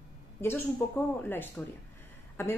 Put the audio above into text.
Y eso es un poco la historia. A mí